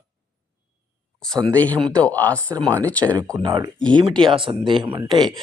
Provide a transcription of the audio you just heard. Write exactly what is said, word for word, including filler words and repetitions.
సందేహంతో ఆశ్రమాన్ని చేరుకున్నాడు. ఏమిటి ఆ సందేహం అంటే?